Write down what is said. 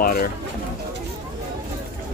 Water.